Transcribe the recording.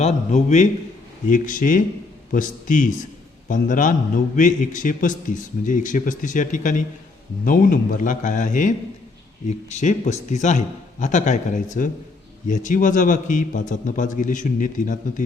नव्वे 135, 15 नव्वे 135, म्हणजे 135 या ठिकाणी 9 नंबरला काय आहे? 135 आहे. आता काय करायचं? याची वजाबाकी, पाचातनं पाच गेले शून्य, तीनातनं तीन.